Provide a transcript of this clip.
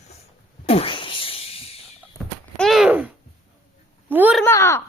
Vurma!